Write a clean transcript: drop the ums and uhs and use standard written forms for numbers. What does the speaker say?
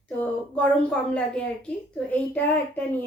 তো গরম কম লাগে আর কি। তো এইটা একটা নিয়ে।